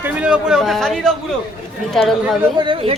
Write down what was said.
বিতরণ হবে। এই।